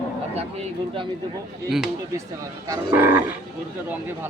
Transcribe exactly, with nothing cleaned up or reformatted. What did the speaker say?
আর যাকে এই গরুটা আমি দেবো, এই গরুটা বেচতে পারবে, কারণ গরুটা রঙে ভালো।